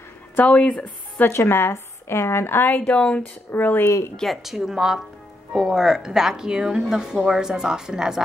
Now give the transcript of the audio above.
It's always such a mess, and I don't really get to mop or vacuum the floors as often as